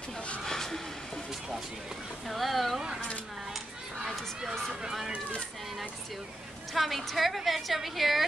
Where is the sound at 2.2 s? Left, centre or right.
Centre.